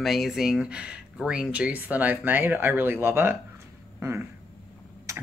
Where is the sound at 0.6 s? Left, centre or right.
Right.